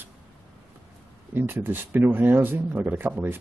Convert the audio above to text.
Into the spindle housing. I've got a couple of these